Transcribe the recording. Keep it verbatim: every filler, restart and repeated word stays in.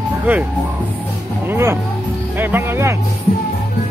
Hei, hebat kalian.